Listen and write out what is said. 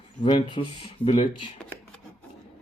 Ventus Black.